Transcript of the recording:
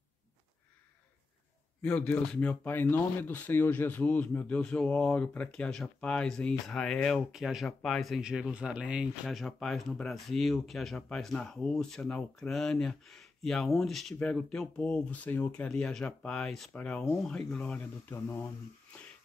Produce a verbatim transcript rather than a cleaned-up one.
Meu Deus e meu Pai, em nome do Senhor Jesus, meu Deus, eu oro para que haja paz em Israel, que haja paz em Jerusalém, que haja paz no Brasil, que haja paz na Rússia, na Ucrânia, e aonde estiver o teu povo, Senhor, que ali haja paz, para a honra e glória do teu nome.